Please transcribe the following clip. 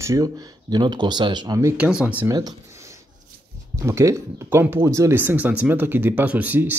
De notre corsage. On met 15 cm. Ok, comme pour dire les 5 cm qui dépassent aussi.